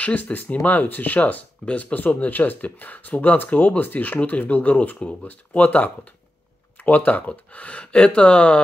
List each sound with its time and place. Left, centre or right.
0.0 s speech: left